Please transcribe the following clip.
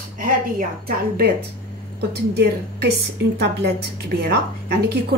هذه تاع البيض قلت ندير قيس une tablette كبيرة، يعني كي يكون.